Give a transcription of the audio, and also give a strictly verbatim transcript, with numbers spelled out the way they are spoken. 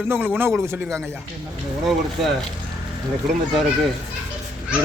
இருந்து உங்களுக்கு உணவு கொடுக்க சொல்லியிருக்காங்க ஐயா. இந்த உணவு கொடுத்த அந்த குடும்பத்தாருக்கு.